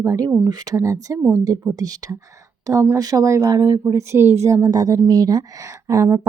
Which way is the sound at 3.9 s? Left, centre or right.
Right.